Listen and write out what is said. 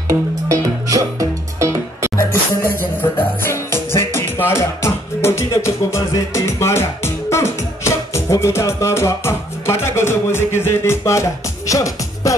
Sure. Zeni mada, mwingine chukuma zeni mada. Sure. Umita maba, matako za muziki zeni mada. Sure.